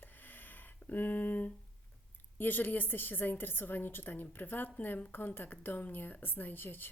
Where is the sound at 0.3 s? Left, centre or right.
Left.